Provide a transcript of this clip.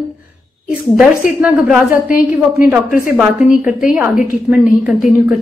इस डर से इतना घबरा जाते हैं कि वो अपने डॉक्टर से बात ही नहीं करते या आगे ट्रीटमेंट नहीं कंटिन्यू करते।